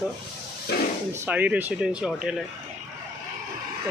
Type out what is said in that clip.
Sai residency hotel आहे.